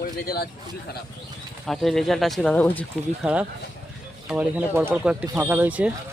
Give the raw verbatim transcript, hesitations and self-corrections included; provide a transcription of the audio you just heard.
Result আজ খুবই খারাপ। হাটের রেজাল্ট আজকে দাদা বলছে খুবই খারাপ। আবার এখানে পরপর কয়েকটি ফাঁকা রয়েছে।